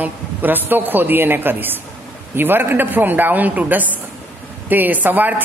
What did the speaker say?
રસ્તો ખોદી અને કરીશ. He worked from dawn to dusk. તે સવારથી.